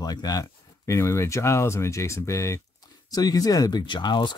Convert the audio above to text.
Like that. Anyway, we had Giles and we had Jason Bay. So you can see I had a big Giles.